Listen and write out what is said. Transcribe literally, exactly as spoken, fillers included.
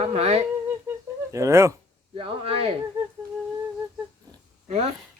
ำให้ เดี๋ยวเร็ว เดี๋ยวไอ้ เออ